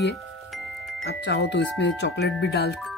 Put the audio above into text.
आप चाहो तो इसमें चॉकलेट भी डाल।